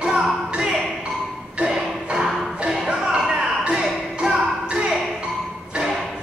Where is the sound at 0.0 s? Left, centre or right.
Right.